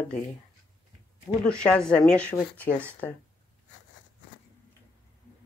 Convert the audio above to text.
Воды. Буду сейчас замешивать тесто.